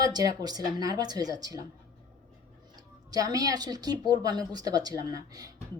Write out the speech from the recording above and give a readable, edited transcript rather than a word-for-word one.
জেরা করছিলাম, নার্ভাস হয়ে যাচ্ছিলাম যে আমি আসলে কি বলবো আমি বুঝতে পারছিলাম না।